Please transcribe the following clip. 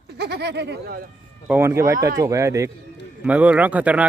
पवन के भाई टच हो गया है, देख मैं बोल रहा हूँ खतरनाक।